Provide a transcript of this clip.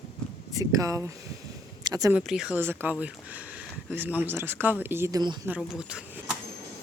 Цікаво. А це ми приїхали за кавою. Візьмемо зараз каву і їдемо на роботу.